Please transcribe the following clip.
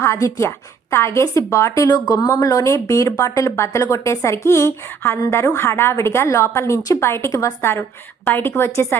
ఆదిత్య. తాగేసి bottle గుమ్మంలోనే beer bottle బద్దలు కొట్టేసరికి అందరూ హడావిడిగా లోపల నుంచి బయటికి వస్తారు. బయటికి వచ్చేసరికి.